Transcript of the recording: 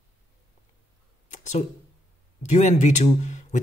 So V1 and V2 with